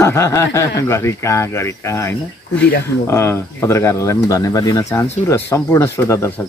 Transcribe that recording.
घरि कहाँ घरि कहाँ होइन, कुदिराख्नु। पत्रकारहरूलाई पनि धन्यवाद दिन चाहन्छु र सम्पूर्ण श्रोता दर्शक।